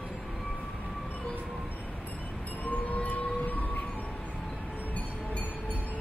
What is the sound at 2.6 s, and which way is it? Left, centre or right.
Train, left.